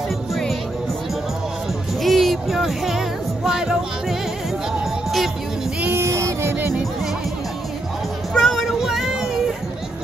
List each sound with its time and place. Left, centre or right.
0.3 s music: centre
2.0 s music: centre
5.9 s child singing: right
8.3 s music: centre
8.7 s child singing: centre